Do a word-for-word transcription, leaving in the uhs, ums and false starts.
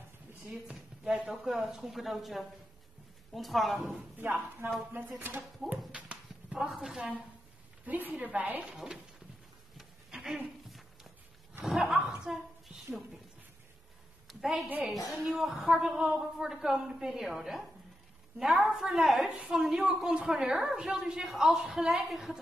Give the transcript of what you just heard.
Ik zie het. Jij hebt ook een schoencadeautje ontvangen. Ja, nou met dit oeh, prachtige briefje erbij. Oh. Geachte Snoeppiet. Bij deze nieuwe garderobe voor de komende periode. Naar verluidt van de nieuwe controleur zult u zich als gelijke gedragen.